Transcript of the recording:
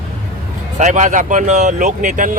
साहेब, आज आपण लोकनेत्यांना.